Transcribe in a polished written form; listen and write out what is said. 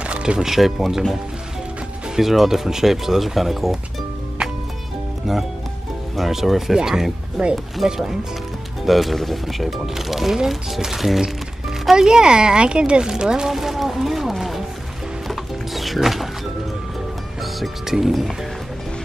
Different shape ones in there. These are all different shapes, so those are kind of cool. No? All right, so we're at 15. Yeah. Wait, which ones? Those are the different shape ones as well. These ones? 16. Oh yeah, I can just blow up little animals. It's true. 16.